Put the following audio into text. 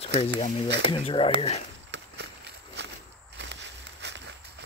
It's crazy how many raccoons are out here.